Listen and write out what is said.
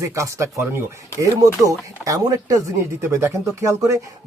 যে কাজটা করণীয়, এর মধ্যেও এমন একটা জিনিস দিতে হবে, দেখেন তো খেয়াল করে।